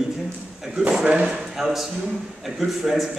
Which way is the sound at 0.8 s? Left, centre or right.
Right.